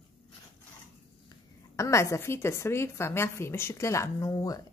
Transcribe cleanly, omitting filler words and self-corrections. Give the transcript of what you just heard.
أما إذا في تسريب فما في مشكلة، لأنه.